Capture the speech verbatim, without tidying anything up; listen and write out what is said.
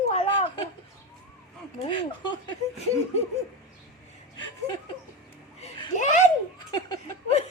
หัวลอกกู มึง เย็น